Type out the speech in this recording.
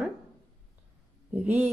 Bewegen.